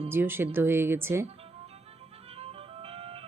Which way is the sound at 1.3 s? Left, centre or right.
Right.